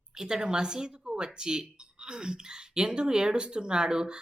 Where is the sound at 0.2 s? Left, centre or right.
Right.